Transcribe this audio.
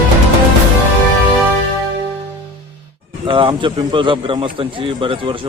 आमच्या पिंपळझाप ग्रामस्थांची बऱ्याच वर्ष.